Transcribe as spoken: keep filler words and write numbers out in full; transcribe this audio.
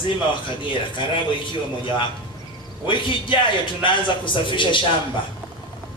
Zima wa Kagera, Karagwe ikiwa mojawapo. Wiki ijayo tunaanza kusafisha shamba.